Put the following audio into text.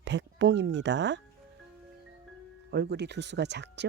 백봉입니다. 얼굴이 두수가 작죠?